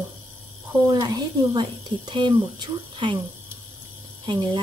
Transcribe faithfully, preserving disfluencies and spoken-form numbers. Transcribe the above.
Khô lại hết như vậy thì thêm một chút hành, hành lá.